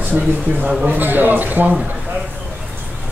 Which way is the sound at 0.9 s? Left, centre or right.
Right.